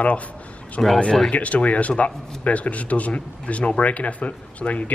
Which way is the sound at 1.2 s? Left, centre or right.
Left.